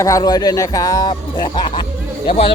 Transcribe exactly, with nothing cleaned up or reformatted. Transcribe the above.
พารวยด้วยนะครับ เดี๋ยวพ่อ